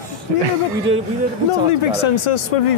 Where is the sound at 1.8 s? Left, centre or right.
Left.